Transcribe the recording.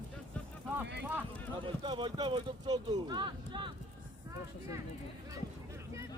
Dawaj, dawaj, dawaj do przodu! Proszę sobie.